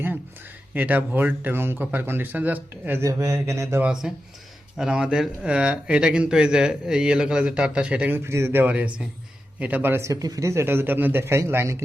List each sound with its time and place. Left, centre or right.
0.7 s speech: right
3.0 s a man's voice: right
4.0 s speech: centre
8.1 s a man's voice: right
8.6 s speech: centre
10.1 s a man's voice: right